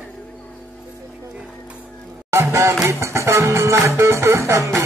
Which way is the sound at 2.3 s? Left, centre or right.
Right.